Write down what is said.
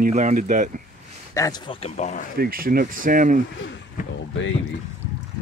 You landed that. That's fucking bomb. Big Chinook salmon. Oh, baby.